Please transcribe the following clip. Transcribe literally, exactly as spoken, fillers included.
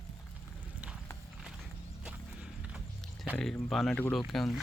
సరే, బానట్ కూడా ఓకే ఉంది.